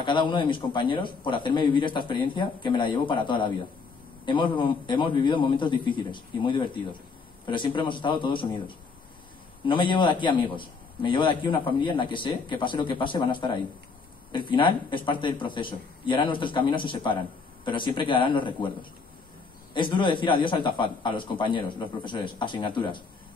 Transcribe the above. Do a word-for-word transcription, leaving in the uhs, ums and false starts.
A cada uno de mis compañeros por hacerme vivir esta experiencia que me la llevo para toda la vida. Hemos, hemos vivido momentos difíciles y muy divertidos, pero siempre hemos estado todos unidos. No me llevo de aquí amigos, me llevo de aquí una familia en la que sé que pase lo que pase van a estar ahí. El final es parte del proceso y ahora nuestros caminos se separan, pero siempre quedarán los recuerdos. Es duro decir adiós al Tafat, a los compañeros, los profesores, asignaturas.